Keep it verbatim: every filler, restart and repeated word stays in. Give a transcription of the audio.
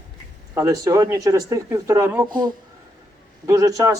Але сьогодні, через тих півтора року, дуже часто.